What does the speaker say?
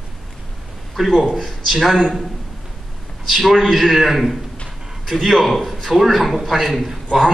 그리고 지난 7월 1일에는 드디어 서울 한복판인